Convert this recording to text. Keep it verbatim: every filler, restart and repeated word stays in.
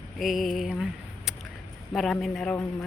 Eh, marami na raw.